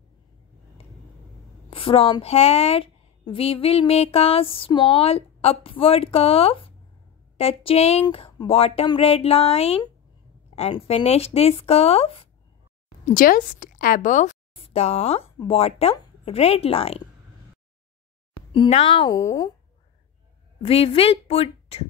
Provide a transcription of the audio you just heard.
From here we will make a small upward curve touching bottom red line and finish this curve just above the bottom red line. Now we will put